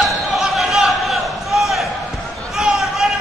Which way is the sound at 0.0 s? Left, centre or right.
Centre.